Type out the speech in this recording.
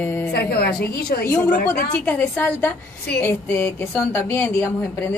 Sergio Galleguillo y un grupo de chicas de Salta, sí. Que son también, digamos, emprendedoras.